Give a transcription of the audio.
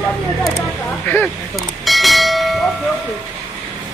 Ok, ok.